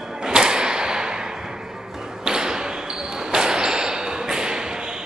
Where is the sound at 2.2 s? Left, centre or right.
Right.